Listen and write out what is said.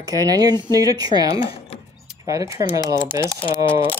Okay, now you need a trim. Try to trim it a little bit so